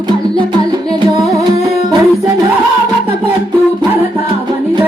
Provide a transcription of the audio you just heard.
పల్లె పల్లెలో. పొడిసెనో ఒక పొద్దు భరతావనిలో.